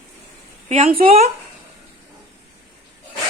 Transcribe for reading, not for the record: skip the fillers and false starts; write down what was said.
Priyanshu.